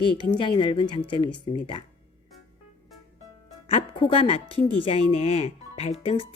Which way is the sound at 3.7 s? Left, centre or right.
Centre.